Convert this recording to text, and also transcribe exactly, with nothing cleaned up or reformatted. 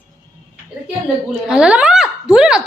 এটা কেমনে গুলে? আল্লাহ মামা, ধরে না।